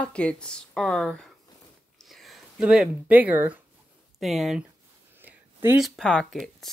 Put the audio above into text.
Pockets are a little bit bigger than these pockets.